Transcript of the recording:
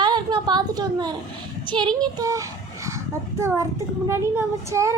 இருக்கு, நான் பார்த்துட்டு வந்தேன். சரிங்க அத்தை. அத்தை வரத்துக்கு முன்னாடி நம்ம சேர்.